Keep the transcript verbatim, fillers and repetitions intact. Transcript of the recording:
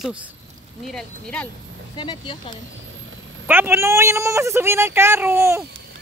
Mira, míralo, se metió hasta adentro. Guapo, no, ya no vamos a subir al carro.